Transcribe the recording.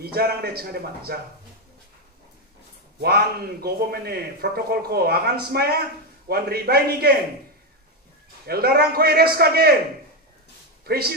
Mijarangde chingade man·ja. Uan government-ni protocol-ko agansmaia, uan re·bae nigen. Elderrangko arrest ka·gen. President.